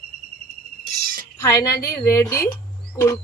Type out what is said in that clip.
Finally ready.